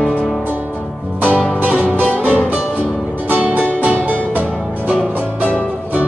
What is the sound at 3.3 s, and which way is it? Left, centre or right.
Music, right.